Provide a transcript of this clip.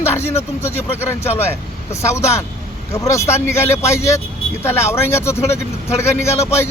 धार्जिनं तुमचं जे प्रकरण चालू आहे, तर सावधान, कब्रस्तान निघाले पाहिजेत, इथल्या औरंग्याचं थडगं निघालं पाहिजे.